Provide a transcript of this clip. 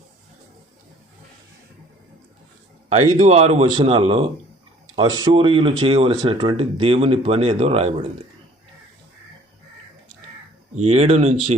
5, 6 వచనాల్లో అష్షూరీయులు చేయవలసినటువంటి దేవుని పని ఏదో రాయబడింది. 7 నుంచి